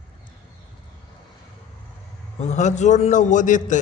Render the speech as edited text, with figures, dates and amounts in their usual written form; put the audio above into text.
मग हा जोड 90 येतोय.